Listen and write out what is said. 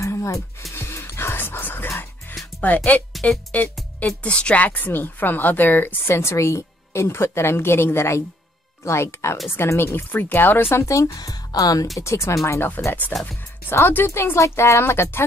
I'm like, oh, it smells so good. But it distracts me from other sensory input that I'm getting that I like, it's gonna make me freak out or something. It takes my mind off of that stuff. So I'll do things like that. I'm like a